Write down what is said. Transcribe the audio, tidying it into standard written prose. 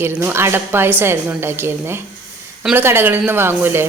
അടപ്പായസമായിരുന്നു ഉണ്ടാക്കിയിരുന്നത്. നമ്മൾ കടകളിൽ നിന്ന് വാങ്ങൂലേ.